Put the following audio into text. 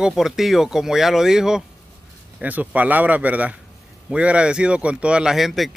Portillo, como ya lo dijo en sus palabras, ¿verdad? Muy agradecido con toda la gente.